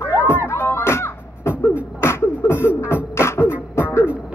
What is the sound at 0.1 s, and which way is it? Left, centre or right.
Music, right.